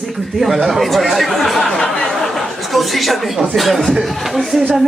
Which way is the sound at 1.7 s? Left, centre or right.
Centre.